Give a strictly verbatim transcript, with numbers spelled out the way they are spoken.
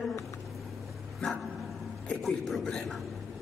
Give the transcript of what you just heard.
Ma è qui il problema.